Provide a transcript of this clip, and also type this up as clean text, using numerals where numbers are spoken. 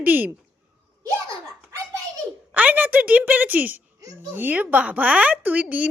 ডিম। আরে না, তুই ডিম পেরেছিস। ইয়ে বাবা, তুই ডিম।